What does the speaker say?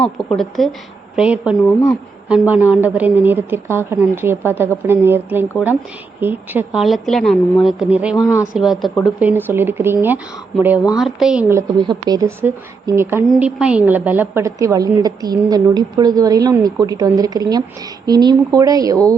ஒப்பு கொடுத்து ப்ரேயர் பண்ணுவோமா? அன்பான ஆண்டவரே, இந்த நேரத்திற்காக நன்றி அப்பா. தகப்பன, இந்த நேரத்துலையும் கூட ஏற்ற காலத்தில் நான் உனக்கு நிறைவான ஆசீர்வாதத்தை கொடுப்பேன்னு சொல்லியிருக்கிறீங்க. உம்முடைய வார்த்தை எங்களுக்கு மிக பெருசு. நீங்கள் கண்டிப்பாக எங்களை பலப்படுத்தி வழிநடத்தி இந்த நொடி பொழுது வரையிலும் நீங்கள் கூட்டிகிட்டு வந்திருக்கிறீங்க. இனியும் கூட.